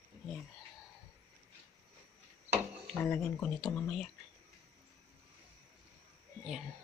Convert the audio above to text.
Ayan. Lalagyan ko nito mamaya. Ayan.